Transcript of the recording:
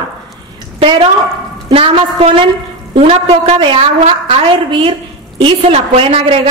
Pero nada más ponen una poca de agua a hervir y se la pueden agregar.